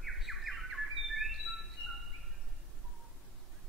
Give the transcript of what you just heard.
(no speech)